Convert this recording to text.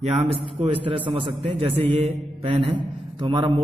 या हम इसको इस तरह समझ सकते हैं, जैसे ये पेन है तो हमारा।